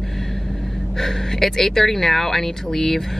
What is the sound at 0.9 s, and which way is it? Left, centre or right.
Speech, centre.